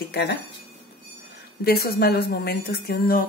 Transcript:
De esos malos momentos que uno